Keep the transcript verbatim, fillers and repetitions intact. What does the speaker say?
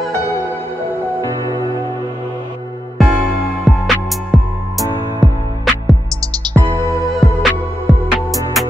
(no speech)